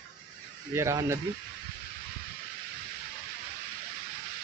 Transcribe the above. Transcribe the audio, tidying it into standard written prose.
ये रहा नदी।